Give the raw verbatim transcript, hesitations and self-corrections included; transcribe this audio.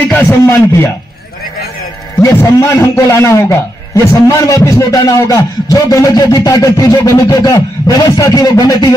का सम्मान किया। ये सम्मान हमको लाना होगा, ये सम्मान वापस लौटाना होगा। जो गमतियों की ताकत थी, जो गमतियों का व्यवस्था थी, वो गमती।